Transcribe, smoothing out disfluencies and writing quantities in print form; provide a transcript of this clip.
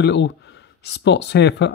Little spots here for